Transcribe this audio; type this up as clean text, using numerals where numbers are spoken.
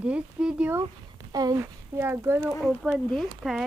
This video, and we are going to open this pack.